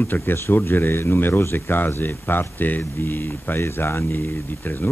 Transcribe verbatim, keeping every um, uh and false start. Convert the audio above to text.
Oltre che a sorgere numerose case, parte di paesani di Tresnuraghe.